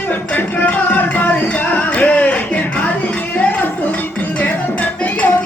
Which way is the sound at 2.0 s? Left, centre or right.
Left.